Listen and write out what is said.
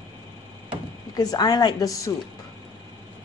Because I like the soup.